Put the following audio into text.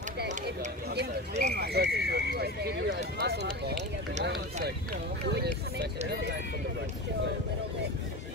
That if the two of you are there, Keep your eyes less on the ball, more on just like who is second from the right player. A little bit.